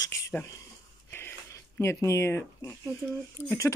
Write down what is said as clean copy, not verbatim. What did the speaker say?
Сюда. Нет, не... А что?